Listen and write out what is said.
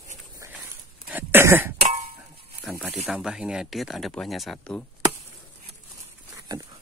Tanpa ditambah ini edit, ada buahnya satu. Aduh.